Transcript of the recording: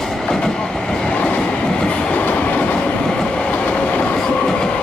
(no speech)